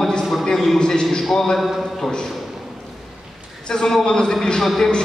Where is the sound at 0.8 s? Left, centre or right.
Centre.